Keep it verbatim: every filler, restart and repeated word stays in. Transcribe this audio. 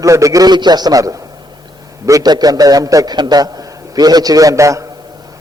డిగ్రీలు ఇచ్చేస్తున్నారు. బీటెక్ అంట, ఎంటెక్ అంట, పిహెచ్డి అంట.